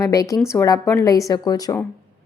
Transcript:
Baking soda પણ લઈ શકો છો.